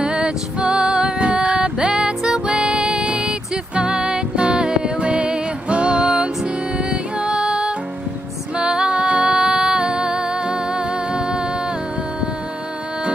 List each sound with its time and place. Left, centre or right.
0.0 s music: centre